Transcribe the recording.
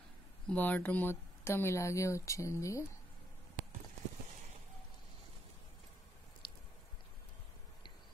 Border మొత్తం ఇలాగే వచ్చింది.